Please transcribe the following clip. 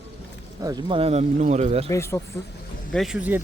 Abicim bana hemen bir numara ver. 530 507.